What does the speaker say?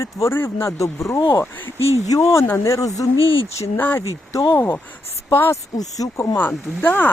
Перетворив на добро, і Йона, не розуміючи навіть того, спас усю команду. Да.